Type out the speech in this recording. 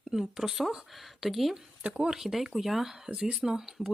ну, просох, тоді таку орхідейку я, звісно, буду.